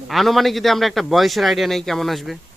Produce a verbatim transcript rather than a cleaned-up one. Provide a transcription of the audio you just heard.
আনুমানিক যদি আমরা একটা বয়সের আইডিয়া নেই, কেমন আসবে?